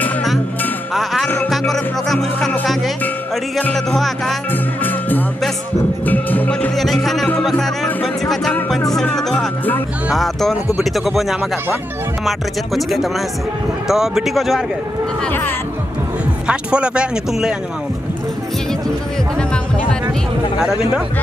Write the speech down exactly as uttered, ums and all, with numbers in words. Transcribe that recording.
ᱟᱨ ᱚᱠᱟ ᱠᱚᱨᱮ ᱯᱨᱳᱜᱨᱟᱢ ᱦᱩᱭᱩᱜ ᱠᱷᱟᱱ ᱚᱱᱠᱟ ᱜᱮ ᱟᱹᱰᱤ ᱜᱟᱱ ᱞᱮ ᱫᱚᱦᱚ ᱟᱠᱟᱜᱼᱟ᱾ ᱵᱮᱥ ᱚᱠᱚᱭ ᱡᱩᱫᱤ ᱮᱱᱮᱡ ᱠᱷᱟᱱ ᱩᱱᱠᱩ ᱵᱟᱠᱷᱨᱟ ᱨᱮ ᱯᱟᱹᱧᱪᱤ ᱠᱟᱪᱟ ᱯᱟᱹᱧᱪᱤ ᱥᱟᱹᱲᱤ ᱞᱮ ᱫᱚᱦᱚ ᱟᱠᱟᱜᱼᱟ᱾ ᱛᱚ ᱱᱩᱠᱩ ᱵᱤᱴᱤ ᱛᱟᱠᱚ ᱵᱚ ᱧᱟᱢ ᱟᱠᱟᱫ ᱠᱚᱣᱟ ᱢᱟᱴᱷ ᱨᱮ ᱪᱮᱫ ᱠᱚ ᱪᱤᱠᱟᱹᱭᱮᱫ ᱛᱟᱵᱚᱱᱟ ᱦᱮᱸ ᱥᱮ᱾ ᱛᱚ ᱵᱤᱴᱤ ᱠᱚ ᱡᱚᱦᱟᱨ ᱜᱮ᱾ ᱡᱚᱦᱟᱨ᱾ First of all ᱟᱯᱮᱭᱟᱜ ᱧᱩᱛᱩᱢ ᱞᱟᱹᱭ ᱟᱸᱡᱚᱢ ᱟᱵᱚᱱ ᱯᱮ᱾ ᱤᱧᱟᱹᱜ ᱧᱩᱛᱩᱢ ᱫᱚ ᱦᱩᱭᱩᱜ ᱠᱟᱱᱟ ᱢᱟᱢᱩᱱᱤ ᱢᱟᱨᱰᱤ᱾ ᱟᱨ ᱟᱹᱵᱤᱱ ᱫᱚ?